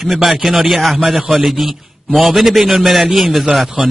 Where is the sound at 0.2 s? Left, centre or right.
Centre.